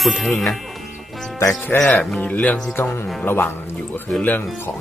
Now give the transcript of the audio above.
คุณแท้งอีกนะ แต่แค่มีเรื่องที่ต้องระวังอยู่ก็คือเรื่องของ